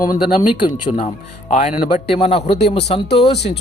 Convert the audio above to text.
నమ్మిక ఉంచున్నాం. ఆయనను బట్టి మన హృదయము సంతోషించు.